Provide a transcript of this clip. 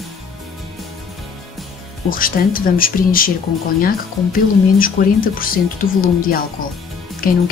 O restante vamos preencher com conhaque com pelo menos 40% do volume de álcool. Quem não